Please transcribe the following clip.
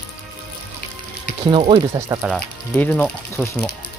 昨日オイルさしたからリールの調子も。